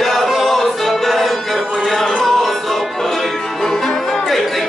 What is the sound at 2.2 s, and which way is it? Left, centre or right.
Music, centre.